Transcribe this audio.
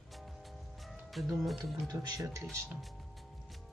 Я думаю, это будет вообще отлично.